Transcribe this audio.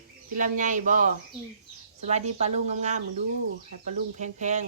กินลำไยบ่ สบายดีปลาลุงงามๆมึงดูให้ปลาลุงแพงๆ